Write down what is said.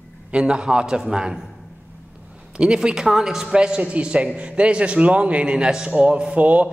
in the heart of man. And if we can't express it, he's saying, there is this longing in us all for